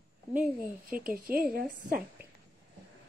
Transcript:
Mezin şeker şiira sahip.